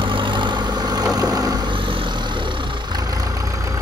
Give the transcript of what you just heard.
(no speech)